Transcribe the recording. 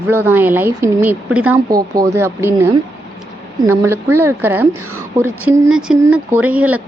இவ்வளோதான், என் லைஃப் இனிமேல் இப்படி தான் போக போகுது அப்படின்னு நம்மளுக்குள்ளே இருக்கிற ஒரு சின்ன சின்ன குறைகளை.